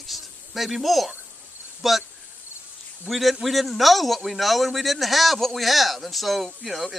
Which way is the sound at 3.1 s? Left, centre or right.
Centre.